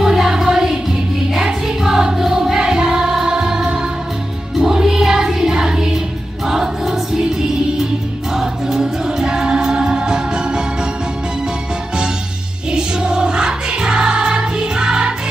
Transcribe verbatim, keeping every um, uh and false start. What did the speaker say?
কোলাহলে কেটে গেছে কত বেলা, মনে আজ লাগে কত স্মৃতি কত দোলা। এসো হাতে রাখি হাতে।